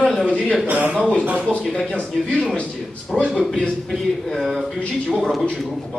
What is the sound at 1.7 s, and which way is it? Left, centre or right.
Speech, left.